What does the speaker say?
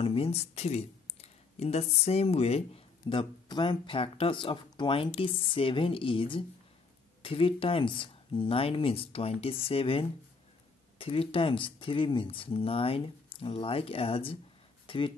Means 3. In the same way, the prime factors of 27 is 3 times 9 means 27, 3 times 3 means 9, like as 3.